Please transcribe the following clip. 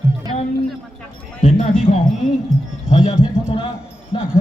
นั้น เป็นหน้าที่ของ พญาเพชรพัทระนาค